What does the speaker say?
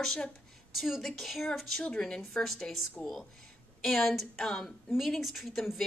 Worship to the care of children in first day school. And meetings treat them